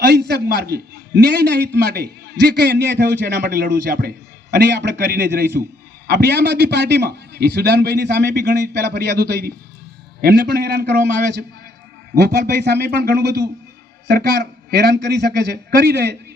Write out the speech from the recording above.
અહિંસક માર્ગે ન્યાયના હિત માટે જે કંઈ અન્યાય થયો છે એના માટે લડવું છે આપણે, અને એ આપણે કરીને જ રહીશું. આપણી આમ આદમી પાર્ટીમાં ઈસુદાનભાઈની સામે બી ઘણી પહેલા ફરિયાદો થઈ હતી, એમને પણ હેરાન કરવામાં આવ્યા છે. ગોપાલભાઈ સામે પણ ઘણું બધું સરકાર હેરાન કરી શકે છે, કરી રહે.